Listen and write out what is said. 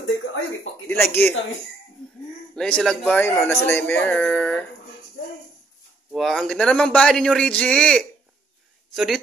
Di lagi. Lain sila bahay, mao na sila yung mirror. Wow, ang ganda namang bahay ninyo, Reggie. So dito